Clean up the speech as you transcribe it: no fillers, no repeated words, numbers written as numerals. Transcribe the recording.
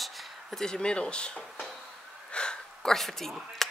Het is inmiddels 9:45.